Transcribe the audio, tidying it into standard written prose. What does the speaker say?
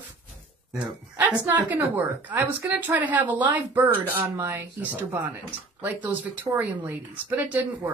Yeah. That's not going to work. I was going to try to have a live bird on my Easter bonnet, like those Victorian ladies, but it didn't work.